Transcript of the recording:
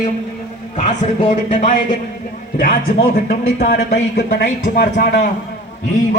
കാസർഗോഡിന്റെ നായകൻ രാജ്മോഹൻ ഉണ്ണിത്താനം നയിക്കുന്ന നൈറ്റ് മാർച്ചാണ് ഈ.